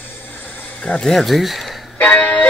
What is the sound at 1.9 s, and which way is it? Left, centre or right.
Music, left.